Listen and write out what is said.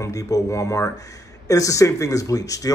Depot, Walmart. And it's the same thing as bleach. The